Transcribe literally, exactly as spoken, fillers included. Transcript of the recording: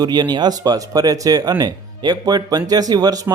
સૂર્યની આસપાસ ફરે છે અને એક પોઈન્ટ પંચ્યાસી વર્ષમાં.